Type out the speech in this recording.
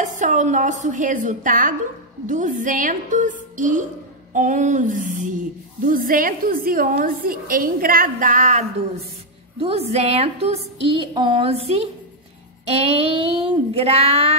Olha só o nosso resultado, 211. 211 engradados. 211 engradados.